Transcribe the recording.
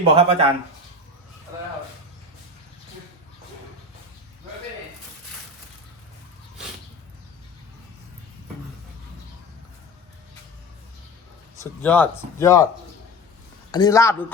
บอกครับอาจารย์ สุดยอด สุดยอด อันนี้ลาบหรือ